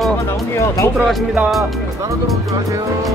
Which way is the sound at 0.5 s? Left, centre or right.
Left.